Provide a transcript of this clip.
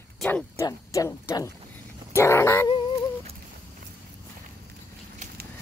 Dun, dun, dun, dun. Dun, dun.